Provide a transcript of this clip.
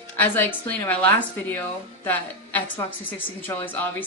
As I explained in my last video, that Xbox 360 controller is obviously